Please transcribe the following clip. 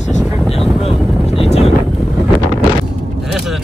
This trip down the road. Stay tuned. And this is